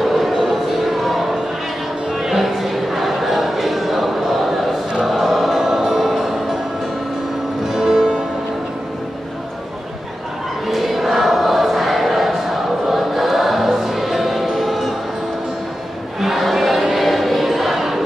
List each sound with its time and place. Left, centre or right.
0.0 s a sound: centre
0.7 s music: centre
2.1 s a sound: centre
5.0 s choir: centre
5.6 s music: centre
5.9 s music: centre
7.6 s music: centre
10.7 s choir: centre
14.4 s music: centre
16.2 s choir: centre